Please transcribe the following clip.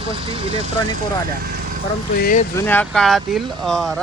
गोष्टी इलेक्ट्रॉनिकवर आल्या, परंतु हे जुन्या काळातील.